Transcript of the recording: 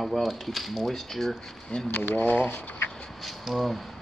How well it keeps moisture in the wall. Well,